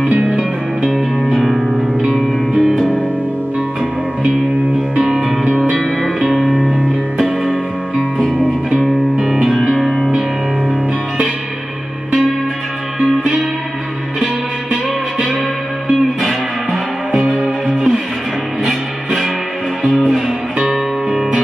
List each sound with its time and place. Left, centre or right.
0.0 s music: right
0.3 s music: centre
6.2 s music: centre
15.9 s music: centre
17.1 s music: right
20.6 s music: centre